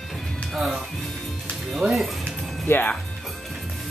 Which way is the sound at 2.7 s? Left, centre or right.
Left.